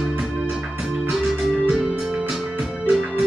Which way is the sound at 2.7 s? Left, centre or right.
Centre.